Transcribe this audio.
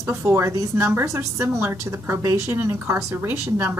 Before, these numbers are similar to the probation and incarceration numbers.